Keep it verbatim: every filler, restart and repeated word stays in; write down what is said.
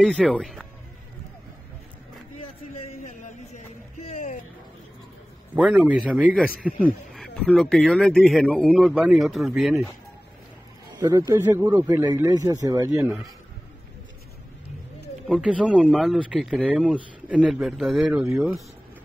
Hice hoy? Bueno, mis amigas, por lo que yo les dije, ¿no? Unos van y otros vienen. Pero estoy seguro que la iglesia se va a llenar. Porque somos más los que creemos en el verdadero Dios.